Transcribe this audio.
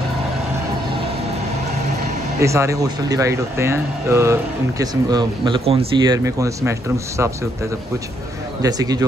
ये सारे hostel divide होते हैं उनके मतलब कौन सी ईयर में कौन से सेमेस्टर में, उस हिसाब से होता है सब कुछ। जैसे कि जो।